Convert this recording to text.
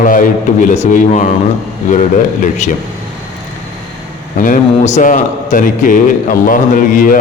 ആയിട്ട് വിലസുകയുമാണ് ഇവരുടെ ലക്ഷ്യം. അങ്ങനെ മൂസ തനിക്ക് അള്ളാഹു നൽകിയ